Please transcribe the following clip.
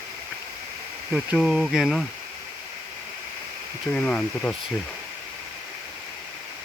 이쪽에는 안 들어왔어요.